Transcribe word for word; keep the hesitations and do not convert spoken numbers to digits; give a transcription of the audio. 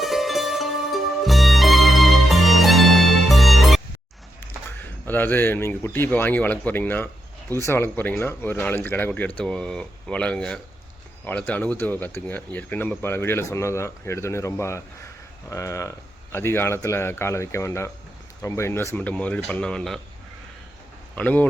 அதாவது நீங்கள் குட்டி இப்போ வாங்கி வளர்க்க போகிறீங்கன்னா, புதுசாக வளர்க்க போகிறீங்கன்னா ஒரு நாலஞ்சு கடை குட்டி எடுத்து வ- வளருங்க. வளர்த்து அனுபவத்தை கற்றுக்குங்க. ஏற்கனவே நம்ம பல வீடியோவில் சொன்னது தான். எடுத்தோடனே ரொம்ப ஆஹ், அதிக ஆழத்தில் காலை வைக்க வேண்டாம். ரொம்ப இன்வெஸ்ட்மெண்ட்டு முதலீடு பண்ண வேண்டாம். அனுபவம்.